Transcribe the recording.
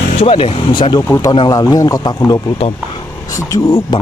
Coba deh, misalnya 20 tahun yang lalu, ini kan kota aku 20 tahun. Sejuk banget.